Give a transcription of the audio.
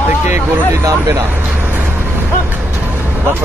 থেকে গরুটি নামবে না।